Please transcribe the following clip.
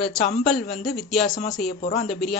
சம்பல் வந்து வித்தியாசமாக செய்ய போகிறோம். அந்த பிரியாணி.